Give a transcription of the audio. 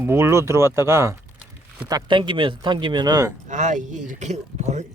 물로 들어왔다가 딱 당기면서 당기면은 아, 이게 이렇게.